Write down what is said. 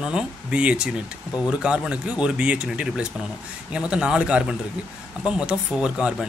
பண்ணணும்? PH unit. அப்போ ஒரு கார்பனுக்கு ஒரு pH unit replace பண்ணணும். இங்கே மொத்தம் 4 கார்பன் இருக்குது. அப்போ மொத்தம் 4 கார்பன்.